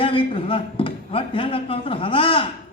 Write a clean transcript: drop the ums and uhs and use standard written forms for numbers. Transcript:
ಐತ್ರಿ ಹದ. ರೊಟ್ಟಿ ಹೆಂಗ ಅಂದ್ರೆ ಹದ.